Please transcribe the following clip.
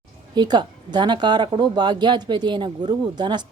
ఇక ధనకారకుడు భాగ్యాధిపతి అయిన గురువు.